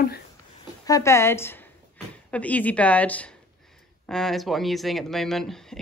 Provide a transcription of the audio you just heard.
Her bed of Easibed is what I'm using at the moment.